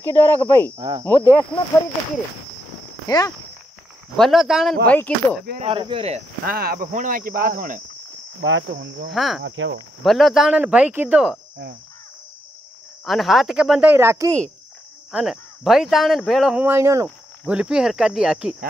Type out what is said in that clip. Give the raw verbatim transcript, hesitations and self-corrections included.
की डोरा के भाई હું દેશ में ફરી જકી રે હે ભલો તાણન ભાઈ કીધો. રે હા, अब हुणवा की बात होने बात हुण। हाँ, क्या भलो ताणन भाई कीधो अन हाथ के बंधाई राखी अन भाई ताणन भेळो हुवाणियो नु गुल्फी हरका दी आखी।